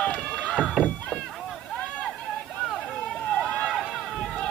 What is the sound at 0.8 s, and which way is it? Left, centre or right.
Chop, centre.